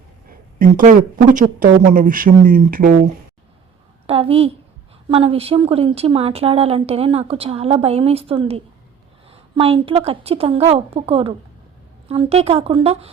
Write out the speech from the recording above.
ఇంకా ఎప్పుడు చెప్తావు మన విషయం మీ ఇంట్లో? రవి, మన విషయం గురించి మాట్లాడాలంటేనే నాకు చాలా భయమేస్తుంది. మా ఇంట్లో ఖచ్చితంగా ఒప్పుకోరు. అంతేకాకుండా.